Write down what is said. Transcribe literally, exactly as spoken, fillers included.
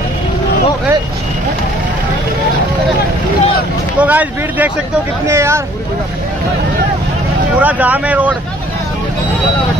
तो गाइस भीड़ देख सकते हो कितनी है यार, पूरा जाम है रोड।